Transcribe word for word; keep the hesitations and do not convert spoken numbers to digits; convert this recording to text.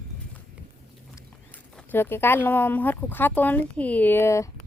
જો કે કાલનો આમ હરખું ખાતો નથી.